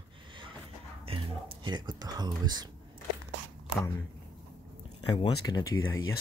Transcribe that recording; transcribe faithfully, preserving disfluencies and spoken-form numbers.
And hit it with the hose. Um, I was gonna do that yesterday.